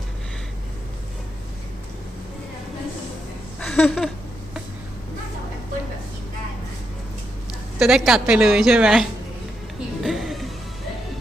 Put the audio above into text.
น่าจะเอาแอปเปิลแบบกินได้นะ จะได้กัดไปเลยใช่ไหม หิว